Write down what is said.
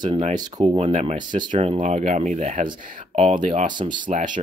A nice cool one that my sister-in-law got me that has all the awesome slasher